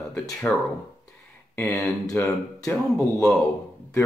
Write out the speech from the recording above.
the tarot. And down below, there